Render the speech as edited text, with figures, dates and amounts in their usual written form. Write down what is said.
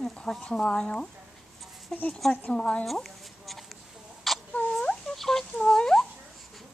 You quite smile. You quite smile. You quite smile.